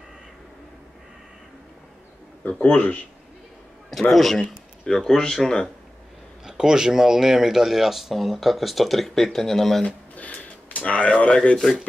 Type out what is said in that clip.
Jel kužiš? Ne. Kužim. Jel kužiš ili ne? Kužim, ali nije mi dalje jasno, ono, kako je to trik pitanje na mene. A evo rega i trik.